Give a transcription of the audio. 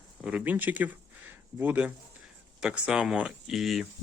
Рубінчиків буде. Так само і.